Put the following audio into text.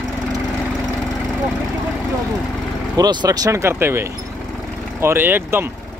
पूरा संरक्षण करते हुए और एकदम।